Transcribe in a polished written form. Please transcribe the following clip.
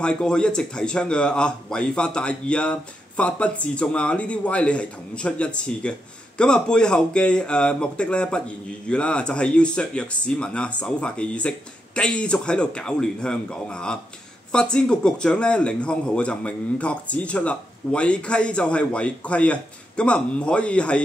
派過去一直提倡嘅啊違法達義啊、法不自眾啊，呢啲歪理係同出一轍嘅。咁啊，背後嘅目的咧不言而喻啦，就係要削弱市民啊守法嘅意識，繼續喺度搞亂香港啊！發展局局長咧甯漢豪啊就明確指出啦，違契就係違規啊，咁啊唔可以係。